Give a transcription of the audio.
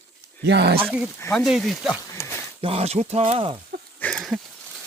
야, 반대에도 있다. 야, 좋다.